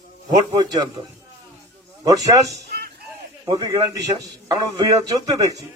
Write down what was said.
Vote পর্যন্ত। Vote শেষ, মোদির গ্যারান্টি শেষ। আমরা 2014 দেখছি।